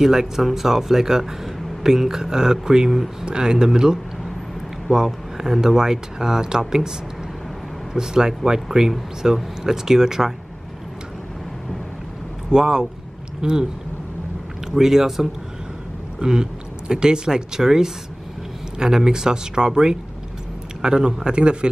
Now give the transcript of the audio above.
Like some sort of like a pink cream in the middle. Wow, and the white toppings. It's like white cream. So let's give it a try. Wow, really awesome. It tastes like cherries and a mix of strawberry. I don't know, I think the